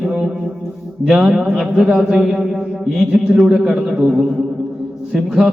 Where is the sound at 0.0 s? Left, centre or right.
Centre.